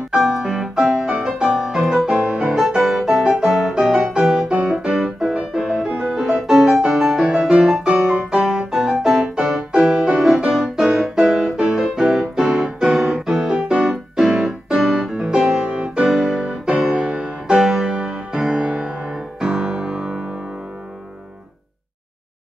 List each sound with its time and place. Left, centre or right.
0.1 s music: centre
4.6 s piano: centre
6.1 s music: centre
7.2 s piano: centre
8.0 s music: centre
10.1 s music: centre
16.1 s music: centre
17.1 s music: right
17.6 s music: centre
18.5 s music: right
19.4 s piano: centre